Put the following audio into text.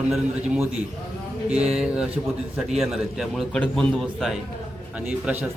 नरेंद्रजी मोदी हे शपथविधीसाठी येणार आहेत, त्यामुळे कडक बंदोबस्त आहे आणि प्रशासन.